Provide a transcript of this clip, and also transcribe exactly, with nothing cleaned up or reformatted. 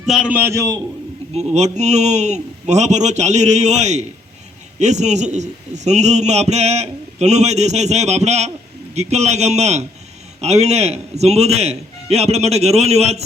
વિસ્તારમાં જો વોટનું મહાપર્વ ચાલી રહ્યું હોય એ સંદર્ભમાં આપણે કનુભાઈ દેસાઈ સાહેબ આપણા કીકરલા ગામમાં આવીને સંબોધે એ આપણા માટે ગર્વની વાત.